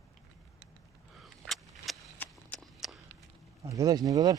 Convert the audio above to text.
Arkadaş ne kadar